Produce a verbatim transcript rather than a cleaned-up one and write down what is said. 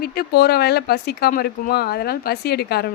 விட்டு போகிற வேலை பசிக்காமல் இருக்குமா? அதனால் பசி எடுக்க ஆரம்பிச்சு.